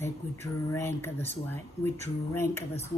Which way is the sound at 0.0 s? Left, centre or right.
Centre.